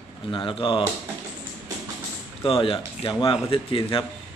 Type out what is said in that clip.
นะแล้วก็ อย่างว่าประเทศจีนครับ